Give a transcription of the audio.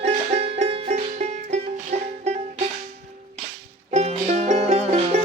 (no speech)